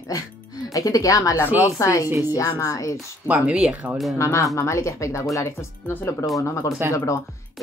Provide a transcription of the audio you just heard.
Hay gente que ama la rosa y ama. Bueno, mi vieja, boludo. Mamá le queda espectacular. Esto no se lo probó, no me acuerdo si lo probó.